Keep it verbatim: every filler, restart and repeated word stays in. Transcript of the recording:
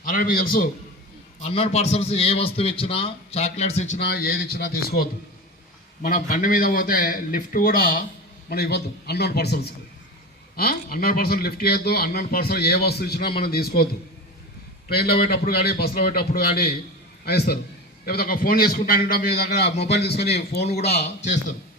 అలాగే మీకు తెలుసు, అన్నోన్ పర్సన్స్ ఏ వస్తువు ఇచ్చినా, చాక్లెట్స్ ఇచ్చినా, ఏది ఇచ్చినా తీసుకోవద్దు. మన బండి మీద పోతే లిఫ్ట్ కూడా మనం ఇవ్వద్దు అన్నోన్ పర్సన్స్కి. Unknown person lift చేయొద్దు. అన్నోన్ పర్సన్ ఏ వస్తువు ఇచ్చినా మనం తీసుకోవద్దు. ట్రైన్లో పోయేటప్పుడు కానీ, బస్సులో పోయేటప్పుడు కానీ వేస్తారు. లేకపోతే ఒక ఫోన్ చేసుకుంటానికి కూడా మీ దగ్గర మొబైల్ తీసుకొని ఫోన్ కూడా చేస్తారు.